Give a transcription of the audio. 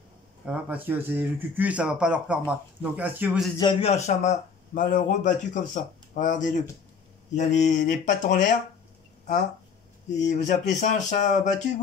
Hein, parce que c'est le cucu, ça va pas leur faire mal. Donc, est-ce que vous avez déjà vu un chat malheureux battu comme ça? Regardez-le. Il a les pattes en l'air. Hein, et vous appelez ça un chat battu, vous?